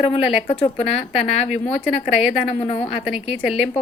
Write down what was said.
లెక్క చొప్పున తన విమోచన క్రయధనమును అతనికి చెల్లింప.